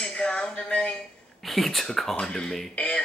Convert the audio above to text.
Took on to me. He took on to me. And